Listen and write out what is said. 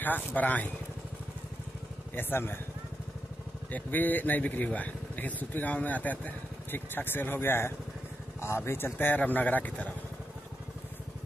बराही ऐसा में एक भी नहीं बिक्री हुआ है, लेकिन सूपी गांव में आते आते ठीक ठाक सेल हो गया है। अभी चलते हैं रामनगरा की तरफ।